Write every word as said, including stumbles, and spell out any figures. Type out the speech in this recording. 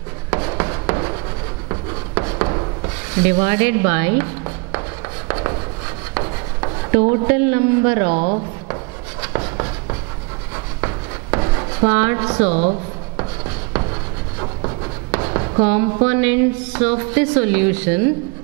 Divided by total number of parts of components of the solution.